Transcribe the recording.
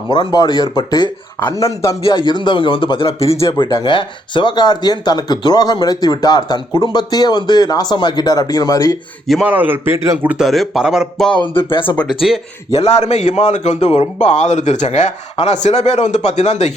முரண்பாடு ஏற்பட்டு அண்ணன் தம்பியாக இருந்தவங்க வந்து பார்த்தீங்கன்னா பிரிஞ்சே போயிட்டாங்க. சிவகார்த்திகேயன் தனக்கு துரோகம் இழைத்து விட்டார், தன் குடும்பத்தையே வந்து நாசமாக்கிட்டார் அப்படிங்கிற மாதிரி இமான் அவர்கள் பேட்டிலாம் கொடுத்தாரு. பரபரப்பாக வந்து பேசப்பட்டுச்சு. எல்லாருமே இமானுக்கு வந்து ரொம்ப ஆதரவு தெரிவிச்சாங்க. ஆனால் சில பேர் வந்து பார்த்தீங்கன்னா இந்த